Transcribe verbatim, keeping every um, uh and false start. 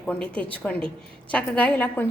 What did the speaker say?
తెచ్చుకోండి. చక్కగా ఇలా కొంచెం.